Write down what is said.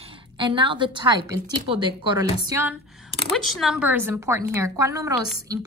And now the type, el tipo de correlación. Which number is important here? ¿Cuál número es